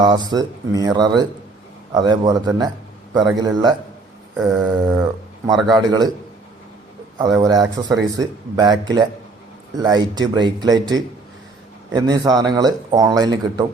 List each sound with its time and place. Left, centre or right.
0.3 s speech: centre
7.2 s speech: centre